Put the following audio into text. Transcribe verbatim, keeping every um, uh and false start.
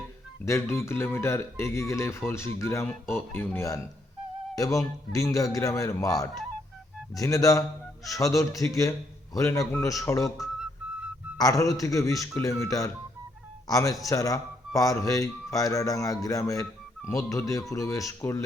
দেড় দুই কিলোমিটার এগিয়ে গেলে ফলসি গ্রাম ও ইউনিয়ন এবং ডিঙ্গা গ্রামের মাঠ। ঝিনাইদহ সদর থেকে হরিণাকুণ্ড সড়ক আঠারো থেকে বিশ কিলোমিটার আমেরচারা পার হয়েই পায়রাডাঙ্গা গ্রামের মধ্য দিয়ে প্রবেশ করলে।